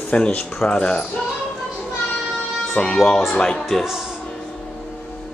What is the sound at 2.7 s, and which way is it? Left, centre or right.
Speech, centre.